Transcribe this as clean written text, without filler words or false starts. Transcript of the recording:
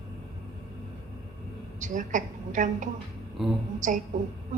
Sửa khăn tu răng po. Ong chai tu.